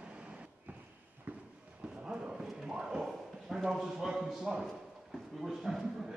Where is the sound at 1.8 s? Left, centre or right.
Centre.